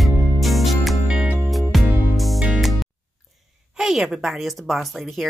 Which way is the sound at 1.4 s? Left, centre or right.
Centre.